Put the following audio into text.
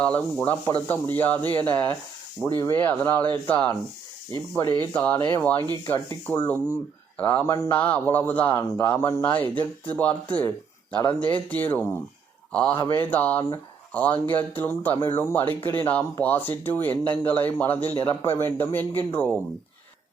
குணப்படுத்த முடியாது என முடிவே அதனாலே தான். இப்படி தானே வாங்கி கட்டிக்கொள்ளும் ராமண்ணா அவ்வளவுதான். ராமண்ணா எதிர்த்து பார்த்து நடந்தே தீரும். ஆகவே தான் ஆங்கிலத்திலும் தமிழும் அடிக்கடி நாம் பாசிட்டிவ் எண்ணங்களை மனதில் நிரப்ப வேண்டும் என்கின்றோம்.